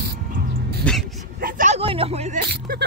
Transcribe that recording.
That's not going nowhere there.